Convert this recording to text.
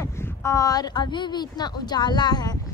और अभी भी इतना उजाला है।